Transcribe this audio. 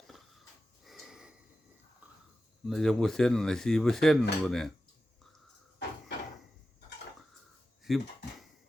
ได้จักเปอร์เซ็นต์ ได้ 4 เปอร์เซ็นต์บ่เนี่ย 10